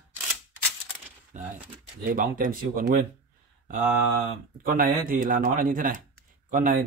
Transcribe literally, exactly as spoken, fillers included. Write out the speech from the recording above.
Đấy, dây bóng tem siêu còn nguyên. À, con này ấy thì là nó là như thế này. Con này.